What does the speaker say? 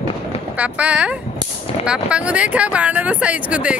Papa, ପାପାଙ୍କୁ ଦେଖ ଆଉ ବାଣର ସାଇଜକୁ ଦେଖ।